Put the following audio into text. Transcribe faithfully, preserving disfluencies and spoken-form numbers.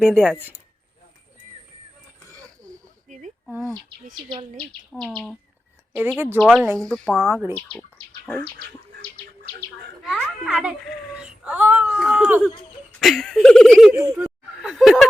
বেঁধে আছে। দিদি, বেশি জল নেই। হুম, এদিকে জল নেই কিন্তু পাঁকড়ে খুব। ওই।